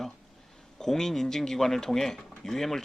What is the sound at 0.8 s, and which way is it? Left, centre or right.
Speech, centre.